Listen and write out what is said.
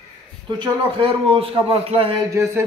तो चलो खैर वो उसका मसला है, जैसे।